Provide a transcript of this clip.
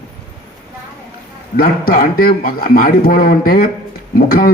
దత్త అంటే మాడిపోవడం అంటే ముఖం.